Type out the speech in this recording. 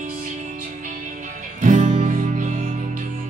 (no speech)